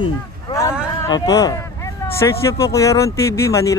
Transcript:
Opo. Search nyo po Kuya Ron TV Manila.